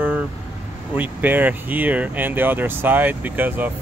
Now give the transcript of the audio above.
Repair here and the other side because of